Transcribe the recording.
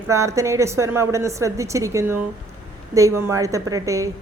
പ്രാർത്ഥനയുടെ സ്വരം അവിടുന്ന് ശ്രദ്ധിച്ചിരിക്കുന്നു. ദൈവം വാഴ്ത്തപ്പെടട്ടെ.